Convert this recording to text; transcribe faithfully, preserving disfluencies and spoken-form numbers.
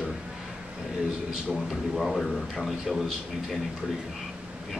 are, is, is going pretty well. Our, our penalty kill is maintaining pretty, you know,